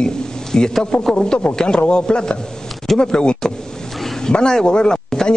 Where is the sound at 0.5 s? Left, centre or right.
Centre; by 3.4 s left.